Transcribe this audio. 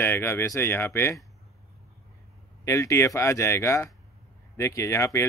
जाएगा, वैसे यहाँ पे LTF आ जाएगा। देखिए यहाँ पे।